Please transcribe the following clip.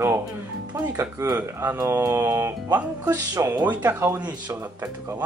とにかく、ワンクッション置いた顔認証だったりとか。